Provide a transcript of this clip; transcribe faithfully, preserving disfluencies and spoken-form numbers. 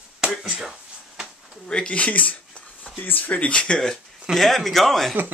Let's go. Ricky, he's, he's pretty good. He had me going.